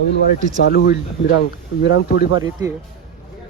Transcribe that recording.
नवीन variety चालू होईल. विरांग विरांग थोडीफार येते.